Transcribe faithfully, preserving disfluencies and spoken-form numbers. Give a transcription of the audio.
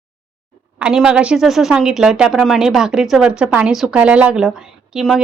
आणि मगाशी जसं सांगितलं त्याप्रमाणे भाकरीचं वरचं पाणी सुकायला लागलं की मग.